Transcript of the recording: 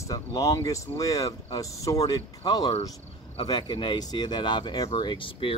Longest lived assorted colors of echinacea that I've ever experienced.